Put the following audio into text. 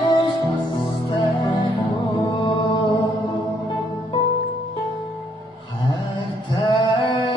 Хайртай.